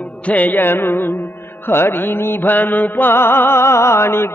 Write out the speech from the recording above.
ಹರಿನಿಭನು ಪಾಣಿ.